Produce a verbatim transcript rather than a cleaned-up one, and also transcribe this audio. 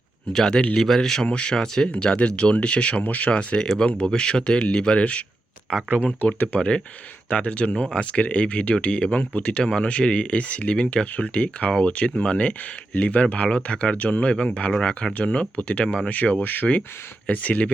যাদের লিভারের সমস্যা আছে, যাদের জন্ডিসের সমস্যা আছে এবং ভবিষ্যতে লিভারের আক্রমণ করতে পারে, তাদের জন্য আজকের এই ভিডিওটি। এবং প্রতিটা মানুষেরই এই সিলিবিন ক্যাপসুলটি খাওয়া উচিত, মানে লিভার ভালো থাকার জন্য এবং ভালো রাখার জন্য প্রতিটা মানুষই অবশ্যই এই সিলিবিন।